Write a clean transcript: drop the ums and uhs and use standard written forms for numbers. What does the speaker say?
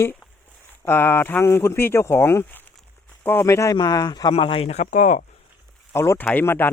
ทางคุณพี่เจ้าของ ก็ไม่ได้มาทำอะไรนะครับ ก็ เอารถไถมาดัน